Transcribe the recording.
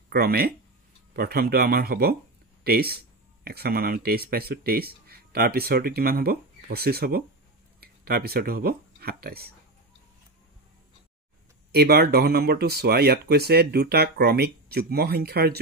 ক্ৰমে প্ৰথমটো আমাৰ হ'ব 23, এক্সৰ মান আমি 23 পাইছোঁ, 23। তাৰ পিছৰটো কিমান হ'ব? 25 হ'ব। তাৰ পিছৰটো হ'ব 27। এইবাৰ 10 নম্বৰটো চোৱা, ইয়াত কৈছে দুটা ক্ৰমিক যুগ্ম সংখ্যাৰ।